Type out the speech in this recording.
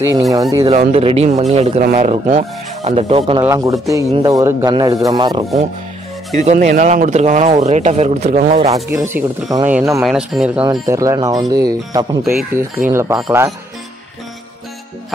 நீங்கள் வந்து இதில் வந்து ரெடீம் பண்ணி எடுக்கிற மாதிரி இருக்கும். அந்த டோக்கன் எல்லாம் கொடுத்து இந்த ஒரு கன்னை எடுக்கிற மாதிரி இருக்கும். இதுக்கு வந்து என்னெல்லாம் கொடுத்துருக்காங்கன்னா, ஒரு rate of fire கொடுத்துருக்காங்க, ஒரு அக்யூரசி கொடுத்துருக்காங்க. என்ன மைனஸ் பண்ணியிருக்காங்கன்னு தெரில. நான் வந்து டப்புன்னு போயிட்டு ஸ்க்ரீனில் பார்க்கல.